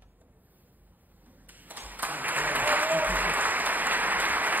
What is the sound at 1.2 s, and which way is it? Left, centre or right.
Applause, right.